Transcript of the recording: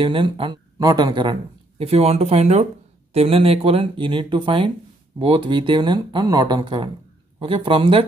Thevenin and Norton current. If you want to find out Thevenin equivalent, you need to find both VThevenin and Norton current. Okay, from that